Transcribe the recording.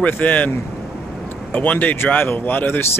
Within a one-day drive of a lot of other cities.